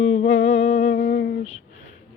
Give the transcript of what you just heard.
বাস।